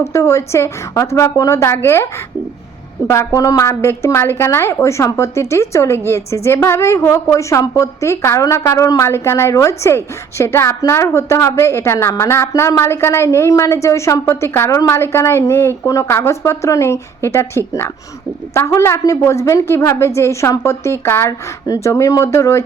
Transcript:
হয়েছে অথবা কোনো দাগে বা কোনো ব্যক্তি মালিকানায় ওই সম্পত্তিটি চলে গিয়েছে। যেভাবেই হোক ওই সম্পত্তি কারো না কারোর মালিকানায় রয়েছেই, সেটা আপনার হতে হবে এটা না। মানে আপনার মালিকানায় নেই মানে যে ওই সম্পত্তি কারোর মালিকানায় নেই, কোনো কাগজপত্র নেই, এটা ঠিক না। তাহলে আপনি বুঝবেন কিভাবে যে এই সম্পত্তি কার জমির মধ্যে রয়েছে?